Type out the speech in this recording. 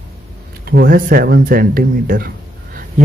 वो है 7 सेंटीमीटर।